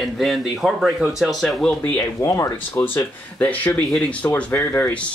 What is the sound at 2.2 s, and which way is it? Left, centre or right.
Speech, left.